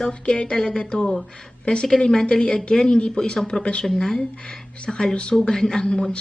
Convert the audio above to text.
Self-care talaga to. Physically, mentally, again, hindi po isang profesional sa kalusugan ang.